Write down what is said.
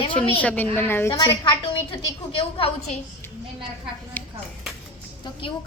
છે નિશાબેન બનાવે છે. તમારે ખાટું, મીઠું, તીખું કેવું ખાવું છે? તો કેવું?